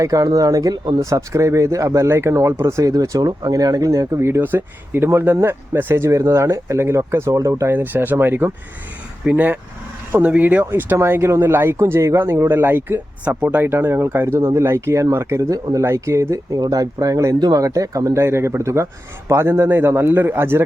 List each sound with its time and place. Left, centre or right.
0.0 s a man's voice: right
7.7 s a man's voice: right
10.7 s speech: right
13.2 s speech: right
13.6 s a man's voice: right
15.4 s speech: right
15.8 s a man's voice: right